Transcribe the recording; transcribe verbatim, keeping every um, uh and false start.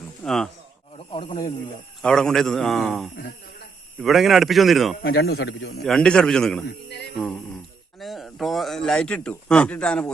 ആ. അവിടെ കൊണ്ടുപോയി നിന്നത്. അവിടെ കൊണ്ടുപോയി തിന്ന്. ആ, ഇവിടെ എങ്ങനെ അടുപ്പിച്ച് വന്നിരുന്നോ? ആ, രണ്ടു ദിവസം അടുപ്പിച്ച് വന്നു. രണ്ട് ദിവസം അടുപ്പിച്ച് വന്നിക്കണം. ഞാൻ ലൈറ്റ് ഇട്ടു. ലൈറ്റ് ഇട്ട് ആന പോയി.